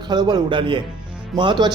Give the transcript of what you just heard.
खळबळ उडाली आहे. महत्वाची.